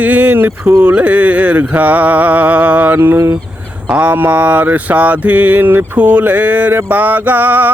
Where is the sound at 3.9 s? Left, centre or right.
Centre.